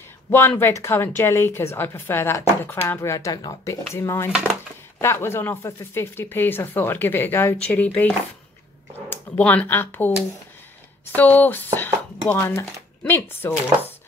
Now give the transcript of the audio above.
One red currant jelly, because I prefer that to the cranberry. I don't like bits in mine. That was on offer for 50p, so I thought I'd give it a go. Chili beef. One apple sauce. One mint sauce.